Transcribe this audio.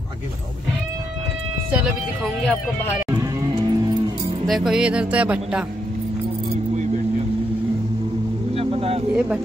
चलो अभी दिखाऊंगी आपको बाहर। देखो ये इधर तो है भट्टा, ये।